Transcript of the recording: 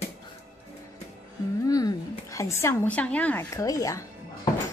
嗯，很像模像样啊，可以啊。